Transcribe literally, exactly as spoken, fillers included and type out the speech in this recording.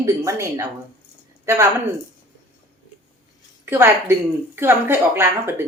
ดึงมาเน้นเอา แต่ว่ามัน คือว่าดึง คือว่ามันเคยออกลางเขาก็ดึง